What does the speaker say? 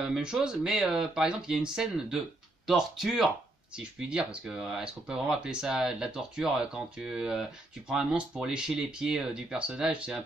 Même chose, mais par exemple, il y a une scène de torture, si je puis dire, parce que est-ce qu'on peut vraiment appeler ça de la torture quand tu prends un monstre pour lécher les pieds du personnage? C'est un